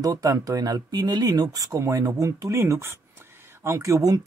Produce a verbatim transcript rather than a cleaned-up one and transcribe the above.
Tanto en Alpine Linux como en Ubuntu Linux, aunque Ubuntu